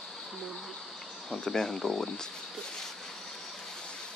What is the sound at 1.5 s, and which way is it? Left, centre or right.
Speech, centre.